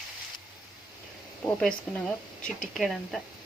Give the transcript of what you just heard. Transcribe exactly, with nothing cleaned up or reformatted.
పోపు వేసుకున్నాం కదా, చిటికెడంతా.